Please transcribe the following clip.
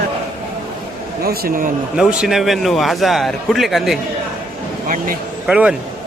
999. 999, 1000. कुठले कांदे? मांडणे. कळवण.